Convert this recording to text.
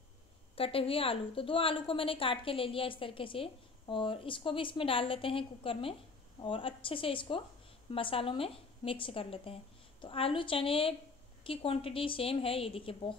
कटे हुए आलू। तो 2 आलू को मैंने काट के ले लिया इस तरीके से और इसको भी इसमें डाल लेते हैं कुकर में और अच्छे से इसको मसालों में मिक्स कर लेते हैं। तो आलू चने की क्वांटिटी सेम है। ये देखिए।